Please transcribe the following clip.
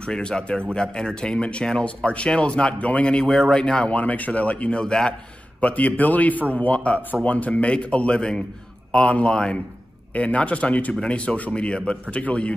Creators out there who would have entertainment channels. Our channel is not going anywhere right now. I want to make sure that I let you know that. But the ability for one to make a living online, and not just on YouTube, but any social media, but particularly